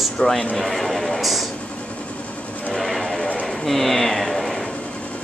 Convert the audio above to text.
Destroy enemy fleet. Yeah.